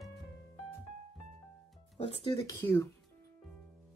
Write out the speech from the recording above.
Let's do the Q.